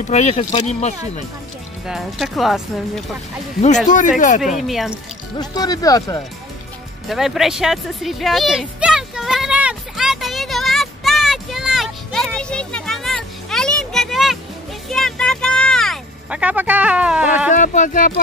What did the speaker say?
Проехать по ним машиной. Да, это классно мне. Ну что, ребята? Эксперимент. Ну что, ребята? Давай прощаться с ребятами. И всем, кому понравилось это видео, ставьте лайк, подпишитесь на канал Алинка ТВ и всем пока! Пока-пока! Пока-пока-пока!